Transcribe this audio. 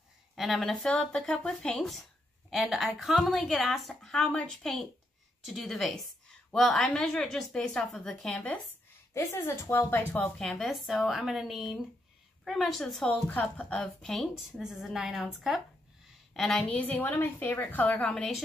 And I'm going to fill up the cup with paint. And I commonly get asked how much paint to do the vase. Well, I measure it just based off of the canvas. This is a 12 by 12 canvas, so I'm going to need pretty much this whole cup of paint. This is a 9-ounce cup. And I'm using one of my favorite color combinations.